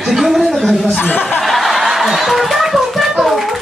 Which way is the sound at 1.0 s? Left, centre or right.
Left.